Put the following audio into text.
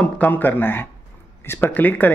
कम करना है। इस पर क्लिक करें।